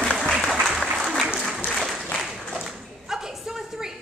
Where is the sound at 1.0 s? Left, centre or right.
Centre.